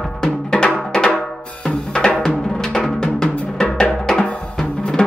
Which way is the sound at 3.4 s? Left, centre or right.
Centre.